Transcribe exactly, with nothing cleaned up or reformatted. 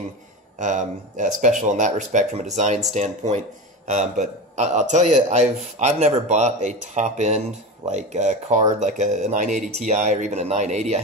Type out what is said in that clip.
um, uh, special in that respect from a design standpoint. Um, but I, I'll tell you, I've I've never bought a top end like uh, card like a, a nine eighty Ti or even a nine eighty. I